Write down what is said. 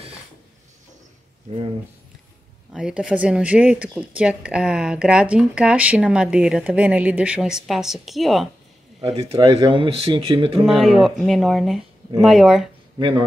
Vendo? Aí tá fazendo um jeito que a grade encaixe na madeira, tá vendo? Ele deixou um espaço aqui, ó. A de trás é 1 centímetro menor. Menor, né? É. Maior. Menor.